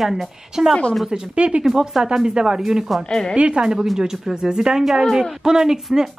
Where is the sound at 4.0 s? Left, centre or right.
Centre.